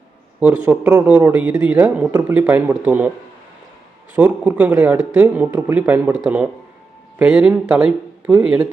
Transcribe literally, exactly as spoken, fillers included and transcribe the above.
ஒரு சொற்றொடரோட இறுதியில் முற்றுப்புள்ளி பயன்படுத்தணும். சொற்குறுக்கங்களை அடுத்து முற்றுப்புள்ளி பயன்படுத்தணும். பெயரின் தலைப்பு எழுத்து.